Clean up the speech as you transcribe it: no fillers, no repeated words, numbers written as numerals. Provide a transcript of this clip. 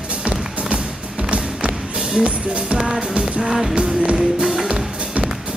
Mystified and tired and unable.